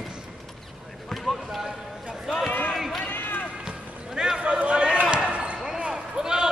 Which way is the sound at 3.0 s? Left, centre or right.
Left.